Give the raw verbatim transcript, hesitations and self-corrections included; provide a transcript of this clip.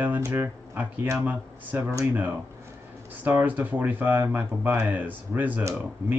Bellinger, Akiyama, Severino. Stars to forty-five, Michael Baez, Rizzo,